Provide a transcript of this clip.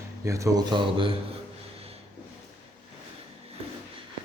Yataq otağıdır.